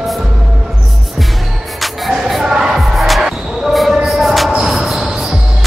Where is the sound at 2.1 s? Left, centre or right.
Centre.